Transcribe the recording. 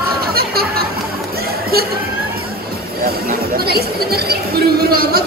Ya, tenang udah. Rais bener nih. Buru-buru amat.